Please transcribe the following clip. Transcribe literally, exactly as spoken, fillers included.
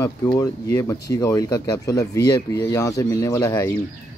Pure ये मच्छी का ऑयल का कैप्सूल है, V I P है, यहाँ से मिलने वाला है ही नहीं।